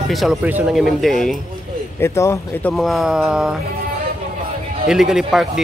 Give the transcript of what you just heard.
Special operation ng MMDA. Ito mga illegally parked.